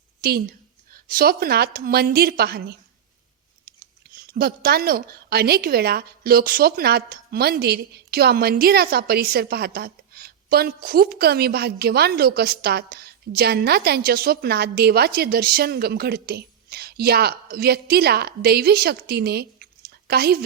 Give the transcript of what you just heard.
3. स्वप्नात मंदिर पाहणे. भक्तांनो, अनेक वेळा लोक स्वप्नात मंदिर किंवा मंदिराचा परिसर पाहतात, पण खूप कमी भाग्यवान लोक असतात ज्यांना त्यांच्या स्वप्नात देवाचे दर्शन घडते. या व्यक्तीला दैवी शक्तीने काही.